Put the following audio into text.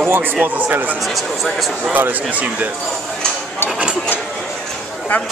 Once was a skeleton. The blood has consumed it.